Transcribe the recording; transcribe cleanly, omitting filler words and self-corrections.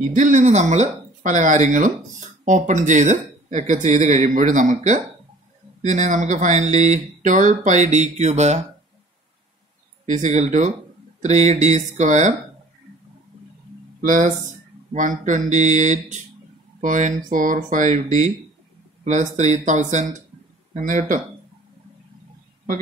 ഇതിൽ നിന്ന് നമ്മൾ പല കാര്യങ്ങളും ഓപ്പൺ ചെയ്ത് ഒക്കെ ചെയ്ത് കഴിയുമ്പോൾ നമുക്ക് ഇതിനെ നമുക്ക് finally 12 pi d cube is equal to 3 d square plus 128.45 d plus 3000 എന്ന് കിട്ടും.